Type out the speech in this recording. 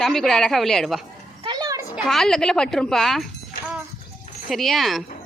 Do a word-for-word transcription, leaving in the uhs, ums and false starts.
தம்பி கூட அழகாக விளையாடுவா. காலில் கீழே பட்டுரும்பா, சரியா?